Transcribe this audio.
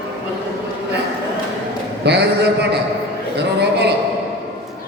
నాగార్జున గారి పాట 20 రూపాయలు.